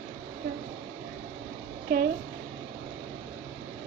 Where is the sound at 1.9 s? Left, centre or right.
Right.